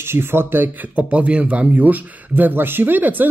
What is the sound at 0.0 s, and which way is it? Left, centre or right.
Speech, right.